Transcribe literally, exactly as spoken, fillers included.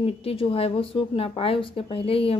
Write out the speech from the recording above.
मिट्टी जो है वो सूख ना पाए उसके पहले ही हम।